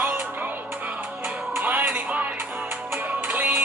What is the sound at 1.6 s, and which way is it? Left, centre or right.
Music, right.